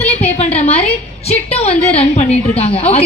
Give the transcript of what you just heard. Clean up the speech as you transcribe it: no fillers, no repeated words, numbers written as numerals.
பே பண்ற மாதிரி சிட்டும் வந்து ரன் பண்ணிட்டு இருக்காங்க.